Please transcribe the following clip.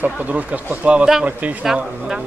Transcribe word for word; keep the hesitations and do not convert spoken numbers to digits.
Подружка спасла вас Да, практично. Да, да.